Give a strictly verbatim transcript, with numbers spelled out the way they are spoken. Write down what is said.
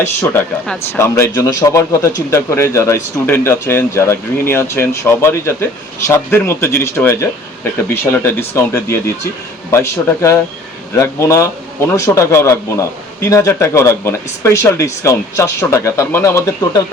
বাইশশো টাকা। আচ্ছা। তা আমরা এর জন্য সবার কথা চিন্তা করে, যারা স্টুডেন্ট আছেন, যারা গৃহিণী আছেন, সবারই যাতে সাধ্যের মধ্যে জিনিসটা হয়ে যায়, একটা বিশাল একটা ডিসকাউন্টে দিয়ে দিচ্ছি। বাইশশো টাকা রাখবো না, পনেরোশো টাকাও রাখবো না, তিন হাজার টাকাও রাখবো না, স্পেশাল ডিসকাউন্ট চারশো টাকা। তার মানে আমাদের টোটাল।